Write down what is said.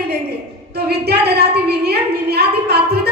लेंगे। तो विद्या ददाति विनयम विनयादि पात्र।